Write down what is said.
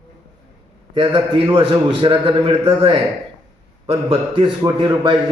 ते आता 3 वर्ष उशिरा तर मिळतच आहे, पण 32 कोटी रुपयाची.